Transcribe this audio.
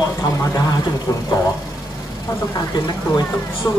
ธรรมดาต้องทนต่อ เพราะต้องการเป็นนักมวยต้องสู้